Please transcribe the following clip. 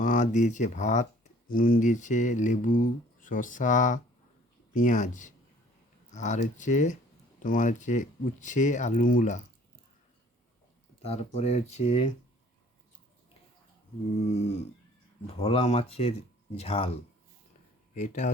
মা দিয়েছে ভাত, নুন দিয়েছে, লেবু, শসা, পেঁয়াজ, আর হচ্ছে তোমার হচ্ছে উচ্ছে, আলু, মূলা। তারপরে হচ্ছে ভোলা মাছের ঝাল। এটা।